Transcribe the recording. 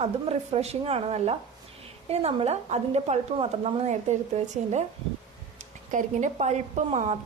അതും റിഫ്രഷിങ് ആണ് നല്ല. ഇനി നമ്മൾ അതിന്റെ പൾപ്പ് മാത്രം, നമ്മൾ നേരത്തെ എടുത്ത് വെച്ചതിന്റെ കരിക്കിന്റെ പൾപ്പ് മാത്രം.